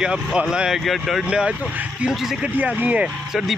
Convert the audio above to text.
क्या पाला है, क्या ठंड है, आज तो तीनों चीज़ें इकट्ठी आ गई हैं, सर्दी।